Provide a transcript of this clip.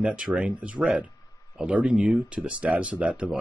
That terrain is red, alerting you to the status of that device.